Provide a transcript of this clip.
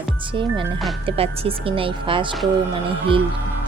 হাঁটছে, মানে হাঁটতে পারছিস কি না, এই ফার্স্ট ও মানে হিল।